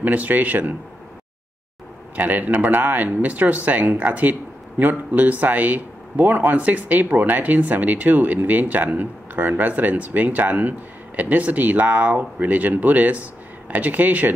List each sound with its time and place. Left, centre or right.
0.0 s speech: right
2.1 s speech: right